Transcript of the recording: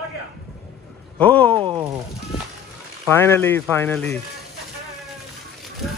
Oh, finally, finally.